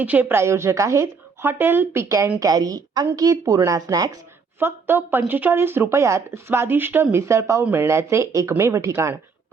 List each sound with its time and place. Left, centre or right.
0.0 s speech: right
1.5 s speech: right
2.4 s a woman's voice: right
3.2 s a woman's voice: right
4.6 s speech: right
5.9 s speech: right
7.6 s speech: right